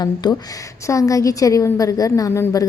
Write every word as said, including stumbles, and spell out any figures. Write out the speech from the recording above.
ಅಂತು. ಸೊ ಹಂಗಾಗಿ ಚೆರಿ ಒಂದು ಬರ್ಗರ್, ನಾನೊಂದು ಬರ್ಗರ್.